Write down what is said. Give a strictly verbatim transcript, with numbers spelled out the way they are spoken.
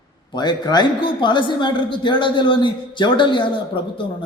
క్రైమ్కు policy మ్యాటర్కు తేడా తెలియని చెవటలు ఇవాళ ప్రభుత్వంలో.